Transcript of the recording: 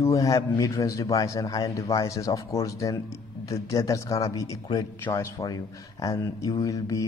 You have mid-range device and high-end devices, of course, then that's gonna be a great choice for you, and you will be